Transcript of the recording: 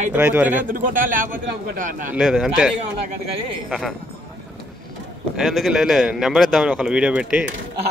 రైతు వారికి. లేదు అంతే. ఎందుకు లేదు, నెంబర్ ఇద్దామని ఒక వీడియో పెట్టి.